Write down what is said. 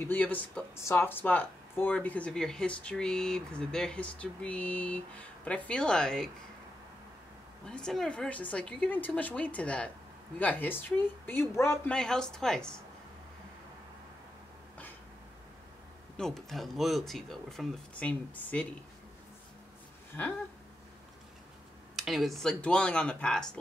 People you have a soft spot for because of your history, because of their history. But I feel like when it's in reverse, it's like you're giving too much weight to that. We got history? But you robbed my house twice. No, but that loyalty, though. We're from the same city. Huh? Anyways, it's like dwelling on the past.